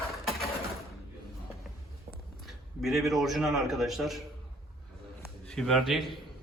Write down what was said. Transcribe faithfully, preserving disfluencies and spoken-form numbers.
Birebir orijinal arkadaşlar. Fiber değil.